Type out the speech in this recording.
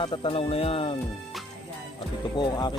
Tatanaw na yan. At ito po ang aking